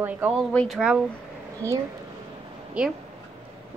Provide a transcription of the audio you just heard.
Like all the way travel here, here.